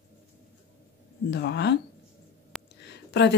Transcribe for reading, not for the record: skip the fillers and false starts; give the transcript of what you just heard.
2.